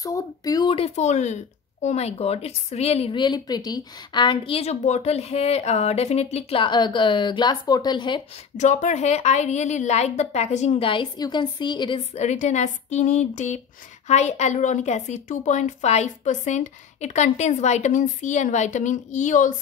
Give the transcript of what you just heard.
So beautiful. Oh my god, it's really really pretty. And ये जो bottle है definitely glass bottle है, dropper है। I really like the packaging guys. You can see it is written as Skinny Dip High Hyaluronic Acid 2.5%. It contains vitamin C and vitamin E also.